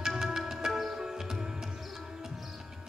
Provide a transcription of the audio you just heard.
(no speech)